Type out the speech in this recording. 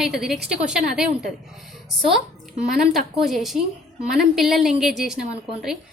అవుతుంది, next question అదే ఉంటుంది. సో మనం తక్కువ చేసి మనం పిల్లల్ని ఎంగేజ్ చేసినాం అనుకోండి.